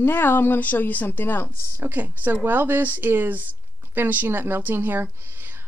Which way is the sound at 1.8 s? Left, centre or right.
Right.